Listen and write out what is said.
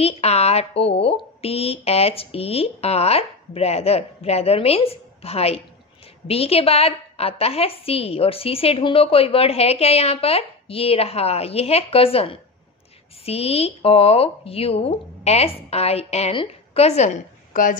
BROTHER brother. Brother means भाई। B के बाद आता है सी, और सी से ढूंढो कोई वर्ड है क्या यहाँ पर? ये रहा, ये है cousin. COUSIN cousin.